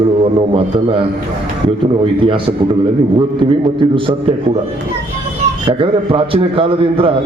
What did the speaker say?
ಅನ್ನೋ ಮಾತನ್ನ ಇವತ್ತು ನಾವು ಇತಿಹಾಸ ಪುಟಗಳಲ್ಲಿ ಓದ್ತೀವಿ ಮತ್ತು ಇದು ಸತ್ಯ ಕೂಡ. ಯಾಕಂದ್ರೆ ಪ್ರಾಚೀನ ಕಾಲದಿಂದ.